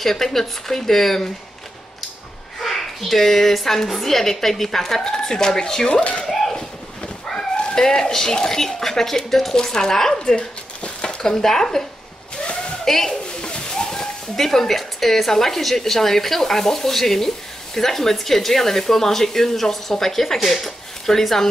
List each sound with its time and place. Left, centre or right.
0.0 s speech: centre
2.6 s speech: centre
5.9 s speech: left
6.2 s a sound: centre
7.3 s speech: left
12.8 s speech: centre
13.4 s pigeon: left
13.8 s speech: centre